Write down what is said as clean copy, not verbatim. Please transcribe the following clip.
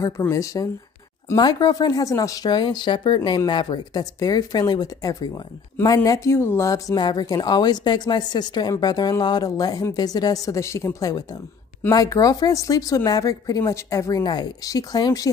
Her permission. My girlfriend has an Australian Shepherd named Maverick that's very friendly with everyone. My nephew loves Maverick and always begs my sister and brother-in-law to let him visit us so that she can play with him. My girlfriend sleeps with Maverick pretty much every night. She claims she